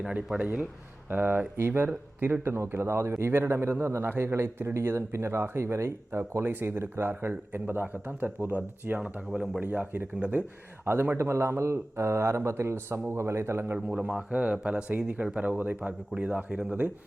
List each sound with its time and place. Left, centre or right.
0.3 s speech: right
1.1 s speech: right
9.0 s speech: centre
9.6 s speech: right
10.2 s speech: right
10.9 s speech: right
11.2 s speech: right
13.7 s speech: centre